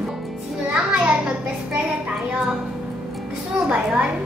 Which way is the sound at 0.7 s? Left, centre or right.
Right.